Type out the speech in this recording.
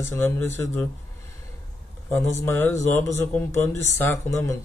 Não é merecedor. As nossas maiores obras é como pano de saco, né, mano?